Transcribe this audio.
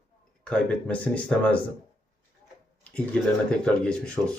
Kaybetmesini istemezdim. İlgilerine tekrar geçmiş olsun.